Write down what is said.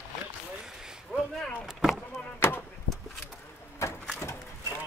Well, now, someone unplugged it.